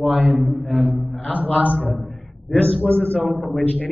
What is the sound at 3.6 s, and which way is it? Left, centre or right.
Speech, left.